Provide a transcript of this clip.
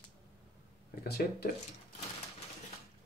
Le casette.